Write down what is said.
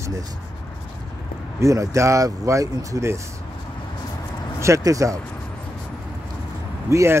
Business. We're going to dive right into this. Check this out. We as